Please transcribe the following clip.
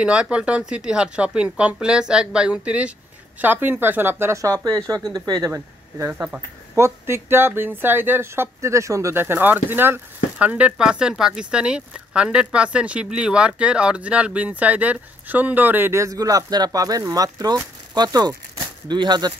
Naya Paltan city হাট shopping complex 1/29 Shafin fashion. আপনারা শপে এসেও কিন্তু পেয়ে যাবেন। প্রত্যেকটা বিনসাইডের সবচেয়ে সুন্দর দেখেন, অরিজিনাল 100% পাকিস্তানি, 100% শিবলি ওয়ার্কের অরিজিনাল বিনসাইডের সুন্দর এই ড্রেসগুলো আপনারা পাবেন মাত্র কত? 2000।